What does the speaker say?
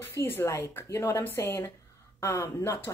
Feels like, you know what I'm saying? Not to